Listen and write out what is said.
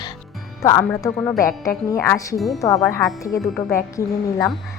তো আমরা তো কোনো ব্যাগ ট্যাগ নিয়ে আসিনি, তো আবার হাট থেকে দুটো ব্যাগ কিনে নিলাম।